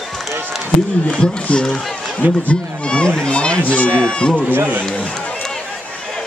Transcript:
Feeling the pressure, number 12, Landon Lizer will throw it away.